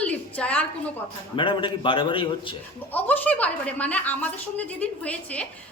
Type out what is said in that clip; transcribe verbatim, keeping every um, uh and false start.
Lift চাই, আর কোনো কথা নয়। ম্যাডাম, এটা কি বারে বারেই হচ্ছে? অবশ্যই বারে বারে, মানে আমাদের সঙ্গে যেদিন হয়েছে।